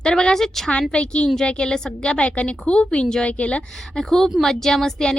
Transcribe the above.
तर बघा, असं छानपैकी एन्जॉय केलं सगळ्या बायकांनी, खूप एन्जॉय केलं आणि खूप मज्जा मस्ती आणि.